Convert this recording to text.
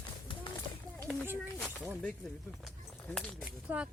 Yumuşak. Tamam, bekle bir dur. Nereye gidiyoruz? Kulak.